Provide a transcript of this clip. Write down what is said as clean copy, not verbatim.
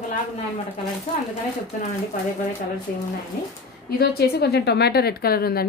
ఒకలాగా ఉన్నాయన్నమాట కలర్స్, అందుకనే చెప్తున్నానండి పదే పదే కలర్స్ ఏమున్నాయని. ఇది వచ్చేసి కొంచెం tomato red colour ఉందండి.